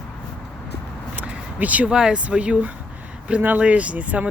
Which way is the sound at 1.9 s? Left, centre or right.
Centre.